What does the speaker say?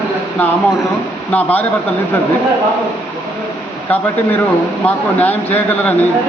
నా అమౌంట్, నా భార్య భర్తలు ఇద్దరిది. కాబట్టి మీరు మాకు న్యాయం చేయగలరని.